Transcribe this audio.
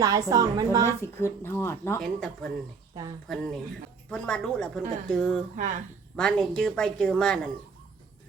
หลายซ่องมันบ่ เพิ่นเลยสิคิดฮอดเนาะ เห็นแต่เพิ่นนี่ จ้า เพิ่นนี่เพิ่นมาดูแล้วเพิ่นก็จือ ค่ะ บ้านนี้จือไปจือมานั่น